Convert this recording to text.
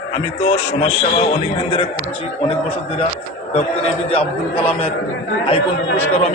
আমি তো সমাজসেবা অনেক দিন ধরে করছি, অনেক বছর ধরে। ডক্টর এপিজে আব্দুল কালামের আইকন পুরস্কারও আমি।